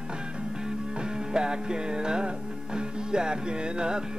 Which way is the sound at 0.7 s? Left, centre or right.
Right.